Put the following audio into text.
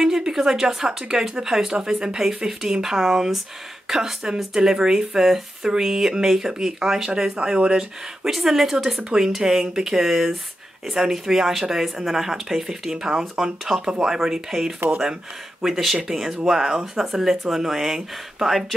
Because I just had to go to the post office and pay £15 customs delivery for 3 Makeupgeek eyeshadows that I ordered, which is a little disappointing because it's only 3 eyeshadows and then I had to pay £15 on top of what I've already paid for them with the shipping as well, so that's a little annoying. But I've